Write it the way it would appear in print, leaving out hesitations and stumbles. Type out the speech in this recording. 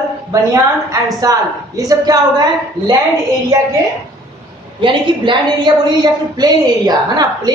बनियान एंड साल, ये सब क्या हो गए? लैंड एरिया के, यानी कि लैंड एरिया बोलिए या फिर प्लेन एरिया, है ना।